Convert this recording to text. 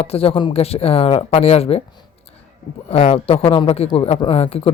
যখন গ্যাস পানি আসবে তখন আমরা কী করব?